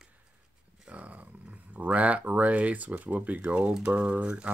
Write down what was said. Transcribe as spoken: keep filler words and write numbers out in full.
Um, Rat Race with Whoopi Goldberg.